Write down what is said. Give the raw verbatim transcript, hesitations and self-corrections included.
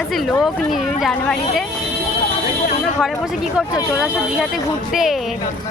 লোক নেই জানুয়ারিতে। তোমরা ঘরে বসে কি করছো? চলে আসো দীঘাতে ঘুরতে।